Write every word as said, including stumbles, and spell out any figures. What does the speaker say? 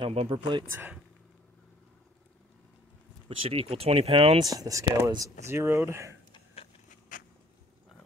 Bumper plates, which should equal twenty pounds. The scale is zeroed.